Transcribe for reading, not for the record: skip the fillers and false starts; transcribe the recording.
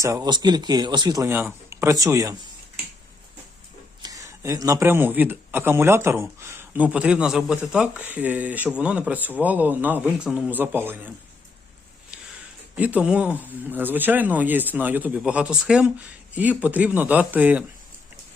Оскільки освітлення працює напряму від акумулятору, ну, потрібно зробити так, щоб воно не працювало на вимкненому запаленні. І тому, звичайно, є на Ютубі багато схем, і потрібно дати.